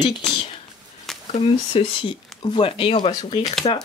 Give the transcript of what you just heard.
Comme ceci. Voilà, et on va s'ouvrir ça.